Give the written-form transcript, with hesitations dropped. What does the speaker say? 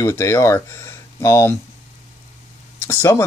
What they are. Some of